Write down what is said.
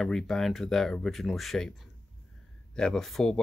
Rebound to their original shape. They have a 4